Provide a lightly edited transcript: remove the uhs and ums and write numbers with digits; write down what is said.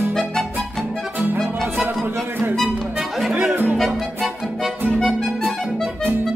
Ahí nomás el acordeón.